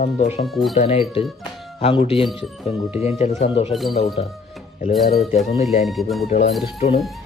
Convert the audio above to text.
സന്തോഷം കൂട്ടാനായിട്ട് ആൺകുട്ടി ജനിച്ചു. പെൺകുട്ടി ജനിച്ചാൽ സന്തോഷമൊക്കെ ഉണ്ടാവും കേട്ടോ. അതിൽ വേറെ വ്യത്യാസമൊന്നുമില്ല. എനിക്ക് പെൺകുട്ടികളെ ഭയങ്കര ഇഷ്ടമാണ്.